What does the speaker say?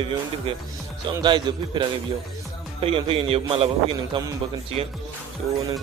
बे मन्दिरखौ। स' आं गाहायजों फैफेराखै बेयाव, फैगोन फैगोन बेयाव मालाबा फैगोन, नोंथांमोनबो खोन्थिगोन। स' नोंथां।